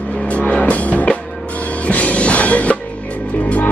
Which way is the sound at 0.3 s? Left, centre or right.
Left.